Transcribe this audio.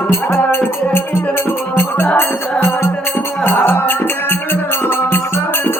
బిడ్డను.